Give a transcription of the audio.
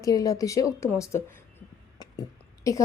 केलेलं अतिशय उत्तम असतं. एका.